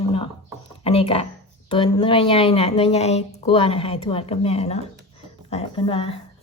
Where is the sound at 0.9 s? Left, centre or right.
Centre.